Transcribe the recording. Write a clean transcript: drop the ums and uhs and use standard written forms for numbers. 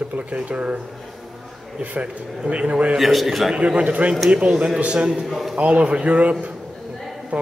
Duplicator effect in a way. Yes, exactly. You're going to train people, then to send all over Europe.